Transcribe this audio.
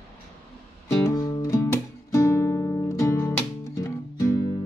(no speech)